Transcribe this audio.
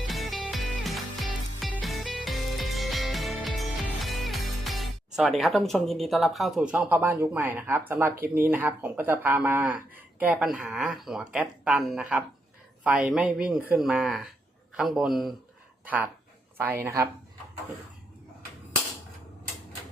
สวัสดีครับท่านผู้ชมยินดีต้อนรับเข้าสู่ช่องพ่อบ้านยุคใหม่นะครับสำหรับคลิปนี้นะครับ ผมก็จะพามาแก้ปัญหาหัวแก๊สตันนะครับ ไฟไม่วิ่งขึ้นมาข้างบนถาดไฟนะครับ